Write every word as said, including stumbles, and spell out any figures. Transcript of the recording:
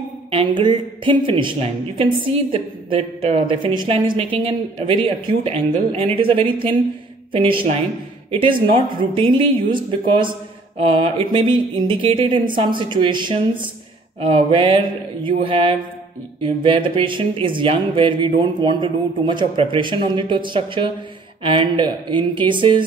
Angled thin finish line. You can see that, that uh, the finish line is making an, a very acute angle and it is a very thin finish line. It is not routinely used because uh, it may be indicated in some situations uh, where you have where the patient is young, where we don't want to do too much of preparation on the tooth structure, and in cases